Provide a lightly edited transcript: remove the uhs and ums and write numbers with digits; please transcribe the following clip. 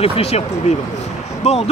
Réfléchir pour vivre. Bon.